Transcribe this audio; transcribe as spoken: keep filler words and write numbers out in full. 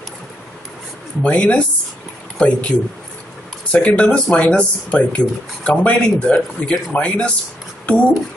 Minus pi cube. Second term is minus pi cube. Combining that, we get minus two.